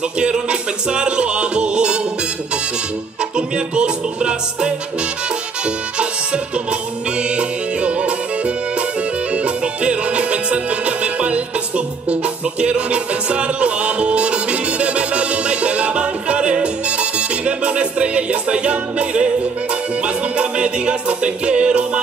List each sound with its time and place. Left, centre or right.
0.2 s music: centre
3.3 s music: centre
5.9 s music: right